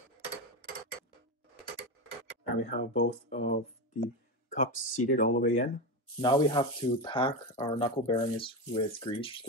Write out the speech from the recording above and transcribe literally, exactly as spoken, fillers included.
And we have both of the cups seated all the way in. Now we have to pack our knuckle bearings with grease.